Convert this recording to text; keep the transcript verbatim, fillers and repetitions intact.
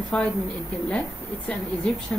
من Intellect. It's an Egyptian.